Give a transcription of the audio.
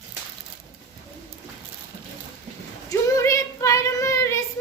Cumhuriyet Bayramı resmi.